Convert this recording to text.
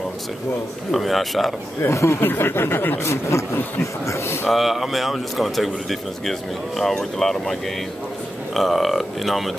Well, I mean, I shot him. Yeah. I mean, I'm just going to take what the defense gives me. I worked a lot of my game. You know, I'm a